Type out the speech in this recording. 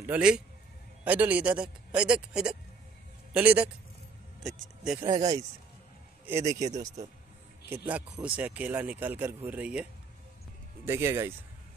डोली, हाय डोली, इधर देख, हाय देख, हाय देख, डोली देख। तो देख रहे हैं गाइस, ये देखिए दोस्तों कितना खुश है, अकेला निकल कर घूर रही है। देखिए गाइस।